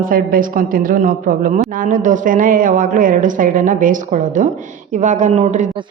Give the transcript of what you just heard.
Side ಬೇಯಿಸ್ಕೊಂಡು ತಿಂದರು no problem. ನಾನು ದೋಸೆನ ಯಾವಾಗಲೂ ಎರಡು ಸೈಡನ್ನು ಬೇಯಿಸ್ಕೊಳ್ಳೋದು. ಇವಾಗ ನೋಡ್ರಿ, ದೋಸೆ.